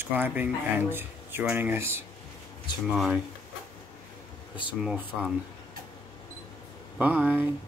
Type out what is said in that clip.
Subscribing and joining us tomorrow for some more fun. Bye.